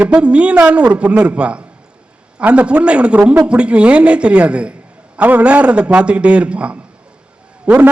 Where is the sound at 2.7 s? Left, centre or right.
Right.